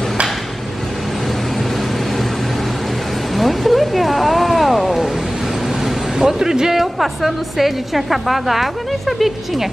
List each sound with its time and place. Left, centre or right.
3.3 s a sound: centre
6.1 s vehicle: centre
6.8 s a woman's voice: centre